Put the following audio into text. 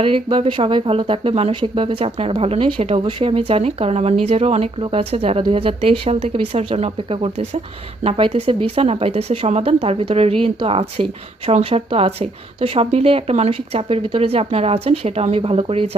শারীরিকভাবে সবাই ভালো থাকলে মানসিকভাবে যে আপনারা ভালো নেই সেটা অবশ্যই আমি জানি, কারণ আমার নিজেরও অনেক লোক আছে যারা 2023 সাল থেকে ভিসার জন্য অপেক্ষা করতেছে, না পাইতেছে ভিসা, না পাইতেছে সমাধান, তার ভিতরে ঋণ তো আছেই, সংসার তো আছেই। তো সব মিলে একটা মানসিক চাপের ভিতরে যে আপনারা আছেন সেটা আমি ভালো করেই জানি।